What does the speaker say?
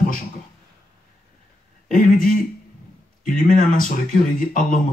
Proche encore. Et il lui dit, il lui met la main sur le cœur et il dit: Allahumma.